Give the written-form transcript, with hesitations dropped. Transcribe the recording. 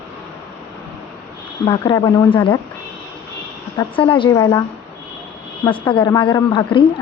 भाकऱ्या बनवून झाल्यात, आता चला जेवायला. मस्त गरमागरम भाकरी.